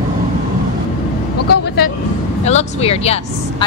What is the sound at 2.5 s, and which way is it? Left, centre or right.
Vehicle, left.